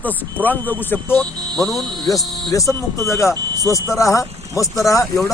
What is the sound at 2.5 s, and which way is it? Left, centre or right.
Speech, left.